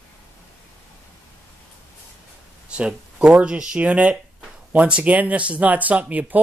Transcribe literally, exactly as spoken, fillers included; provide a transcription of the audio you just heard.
It's a gorgeous unit. Once again, this is not something you pull.